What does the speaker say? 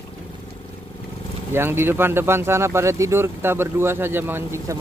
Yang di depan-depan sana pada tidur, kita berdua saja mancing sama.